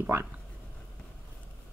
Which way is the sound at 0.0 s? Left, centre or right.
Right.